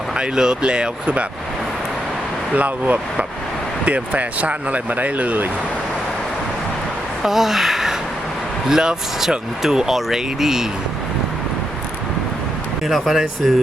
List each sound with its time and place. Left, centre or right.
0.1 s speech: centre
2.5 s speech: right
7.2 s speech: centre
12.9 s speech: centre